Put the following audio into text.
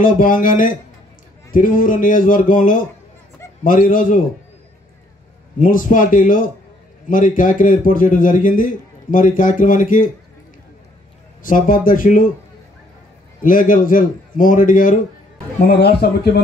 భాగంగానే తిరువూరు నియోజకవర్గంలో మరి ఈరోజు మున్సిపాలిటీలో మరి కార్యక్రమం ఏర్పాటు చేయడం జరిగింది. మరి కార్యక్రమానికి సభాధ్యక్షులు లీగల్ సెల్ మోహన్ రెడ్డి గారు, మన రాష్ట్ర ముఖ్యమంత్రి.